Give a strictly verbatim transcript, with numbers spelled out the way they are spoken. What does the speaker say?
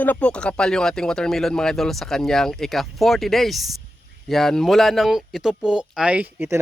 Na po kakapal yung ating watermelon, mga idol, sa kanyang ika forty days. Yan, mula nang ito po ay itin